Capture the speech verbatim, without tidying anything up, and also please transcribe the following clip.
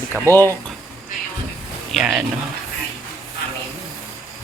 Kabok. Yan.